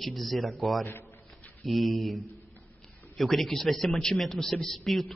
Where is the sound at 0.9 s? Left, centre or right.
Left.